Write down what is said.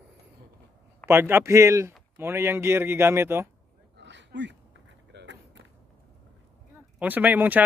Pag uphill, mo na iyang gear gigamit oh. Uy. Unsa may imong